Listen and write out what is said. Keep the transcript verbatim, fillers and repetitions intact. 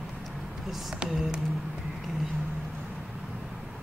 S A L T.